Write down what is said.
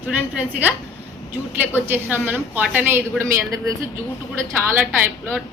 చూడండి ఫ్రెండ్స్, ఇక జూట్ లెక్క వచ్చేసినాం మనం. కాటనే ఇది కూడా మీ అందరికి తెలుసు. జూట్ కూడా చాలా టైప్లో.